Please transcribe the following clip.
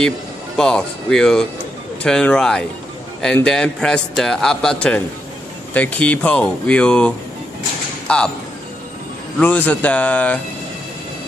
Box will turn right, and then press the up button. The key pole will up. Lose the.